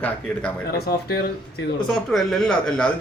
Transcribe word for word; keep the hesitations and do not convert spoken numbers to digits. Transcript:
ആക്കി എടുക്കാൻ പറ്റും. സോഫ്റ്റ്വെയർ ചെയ്ത് കൊടുക്കും. സോഫ്റ്റ്വെയർ എല്ലാം എല്ലാം.